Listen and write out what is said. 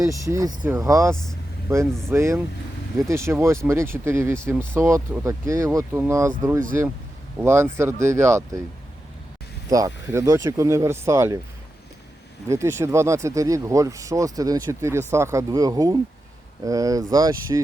6, газ, бензин. 2008 рік, 4800. Отакий от у нас, друзі, Lancer 9. Так, рядочок універсалів. 2012 рік, Golf 6, 1.4 Саха двигун за 6.